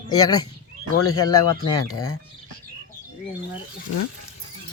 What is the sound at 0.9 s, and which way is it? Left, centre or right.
Speech, left.